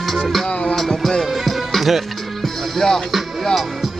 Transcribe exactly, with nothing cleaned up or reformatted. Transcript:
Se llama Don Pedro. Ya, ya.